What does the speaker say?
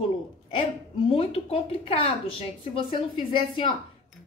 É muito complicado, gente. Se você não fizer assim, ó,